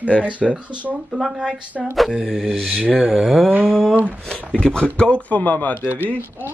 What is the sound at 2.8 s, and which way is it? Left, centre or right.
Speech, right.